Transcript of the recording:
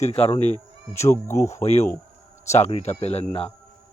কারণে যোগ্য হয়েও চাকরিটা পেলেন না।